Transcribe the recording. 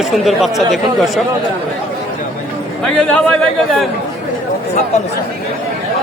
সুন্দর বাচ্চা দেখুন দর্শক।